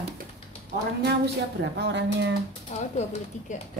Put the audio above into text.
Orangnya usia berapa orangnya? Oh, 23.